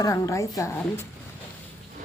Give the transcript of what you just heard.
รั่งไร้สาร